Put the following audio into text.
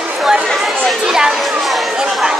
4th, 2005.